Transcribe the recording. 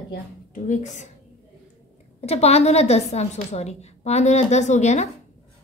क्या 2x, अच्छा 5 दूना 10, I am so sorry, 5 दूना 10 हो गया ना।